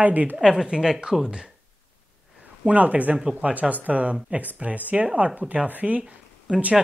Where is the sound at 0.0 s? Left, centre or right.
Right.